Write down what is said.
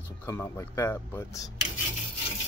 Will come out like that, but.